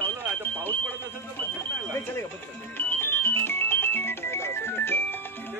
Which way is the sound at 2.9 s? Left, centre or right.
Left.